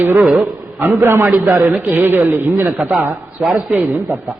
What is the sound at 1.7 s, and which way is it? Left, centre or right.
Speech, right.